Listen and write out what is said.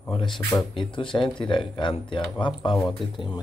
Oleh sebab itu saya tidak ganti apa-apa waktu itu.